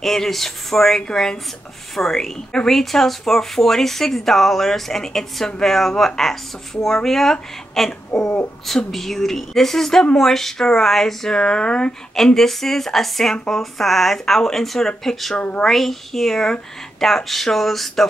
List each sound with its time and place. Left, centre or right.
0.0 s speech: centre
15.3 s speech: left
15.6 s speech: centre